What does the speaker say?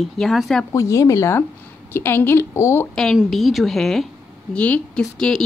यहाँ से आपको ये मिला कि एंगल OND जो है ये किसके